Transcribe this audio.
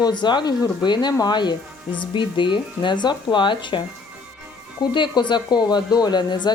Козак журби не має, з біди не заплаче. Куди козакова доля не.